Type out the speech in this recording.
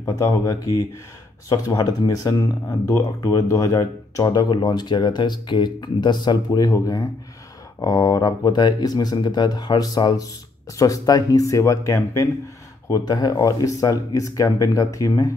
पता होगा कि स्वच्छ भारत मिशन 2 अक्टूबर 2014 को लॉन्च किया गया था। इसके 10 साल पूरे हो गए हैं और आपको पता है इस मिशन के तहत हर साल स्वच्छता ही सेवा कैंपेन होता है और इस साल इस कैंपेन का थीम है।